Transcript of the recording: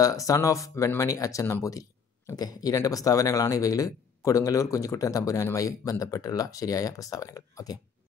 Son of Venmani Achan Namboothiri. Okay, ഈ രണ്ട് പ്രസ്താവനകളാണ് ഇവയിൽ കൊടുങ്ങല്ലൂർ കുഞ്ഞിക്കുട്ടൻ തമ്പുരാനുമായി ബന്ധപ്പെട്ടുള്ള ശരിയായ പ്രസ്താവനകൾ. ഓക്കെ.